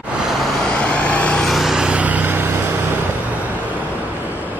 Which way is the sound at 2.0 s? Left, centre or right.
Right.